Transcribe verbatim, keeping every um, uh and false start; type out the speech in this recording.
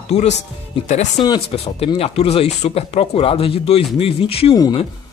Miniaturas interessantes, pessoal. Tem miniaturas aí super procuradas de dois mil e vinte e um, né?